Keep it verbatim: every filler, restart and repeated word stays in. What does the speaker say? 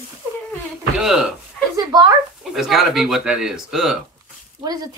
Ugh. Is it barf? Is It's gotta be what that is. Ugh. What is it?